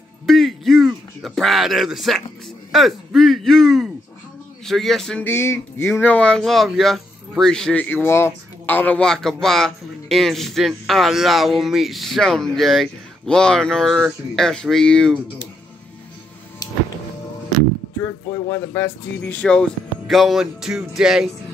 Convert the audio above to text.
SVU, the pride of the sex. SVU. So yes, indeed, you know I love you. Appreciate you all. Alawakaba, instant Allah will meet someday. Law and Order, SVU. Truthfully, one of the best TV shows going today.